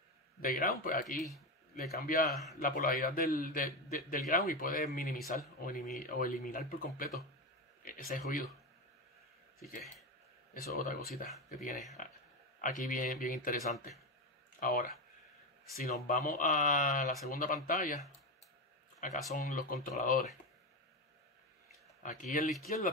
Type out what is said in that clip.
de ground, pues aquí le cambia la polaridad del ground y puede minimizar o eliminar por completo ese ruido. Así que eso es otra cosita que tiene aquí bien, bien interesante. Ahora, si nos vamos a la segunda pantalla, acá son los controladores. Aquí en la izquierda.